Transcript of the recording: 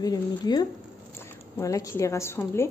Le milieu, voilà qu'il est rassemblé.